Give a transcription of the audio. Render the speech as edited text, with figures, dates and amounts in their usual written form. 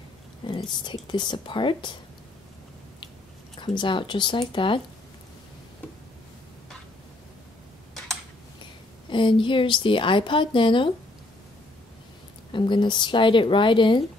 And let's take this apart. Comes out just like that. And here's the iPod Nano. I'm going to slide it right in.